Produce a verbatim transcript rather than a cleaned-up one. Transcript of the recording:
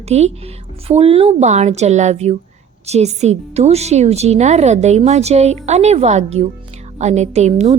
થી ફૂલનું બાણ ચલાવ્યું, જે સીધું શિવજીના હૃદયમાં જઈ અને વાગ્યું અને તેમનું.